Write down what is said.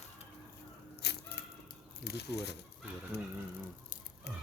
ഇത് തൂവരകം.